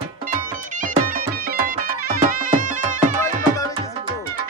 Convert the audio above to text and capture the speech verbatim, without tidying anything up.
कोई पता नहीं किसी को।